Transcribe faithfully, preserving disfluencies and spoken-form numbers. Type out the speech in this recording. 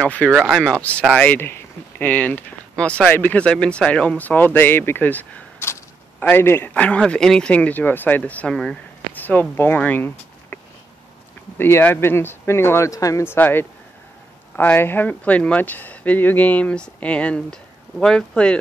Alfira, I'm outside, and I'm outside because I've been inside almost all day because I didn't, I don't have anything to do outside this summer. It's so boring. But yeah, I've been spending a lot of time inside. I haven't played much video games, and well, I've played